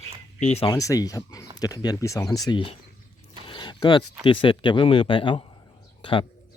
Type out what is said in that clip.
ปี 2004 ครับจดทะเบียนปี 2004 ก็ติดเสร็จเก็บเครื่องมือไปเอ้า ขับ